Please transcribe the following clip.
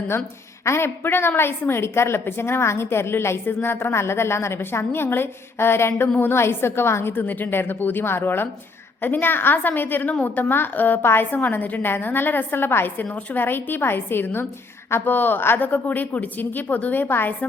അങ്ങനെ എപ്പോഴും നമ്മൾ ഐസ് മേടിക്കാറില്ല, പക്ഷെ അങ്ങനെ വാങ്ങി തരലില്ല. ഐസ് തിന്നാൻ അത്ര നല്ലതല്ല എന്ന് പറയും. പക്ഷെ അന്ന് ഞങ്ങൾ 2ഉം 3ഉം ഐസൊക്കെ വാങ്ങി തിന്നിട്ടുണ്ടായിരുന്നു പൂതി മാറുവോളം. അത് പിന്നെ ആ സമയത്തായിരുന്നു മൂത്തമ്മ പായസം കൊണ്ടുവന്നിട്ടുണ്ടായിരുന്നത്. നല്ല രസമുള്ള പായസമായിരുന്നു, കുറച്ച് വെറൈറ്റി പായസമായിരുന്നു. അപ്പോൾ അതൊക്കെ കൂടി കുടിച്ച്. എനിക്ക് പൊതുവേ പായസം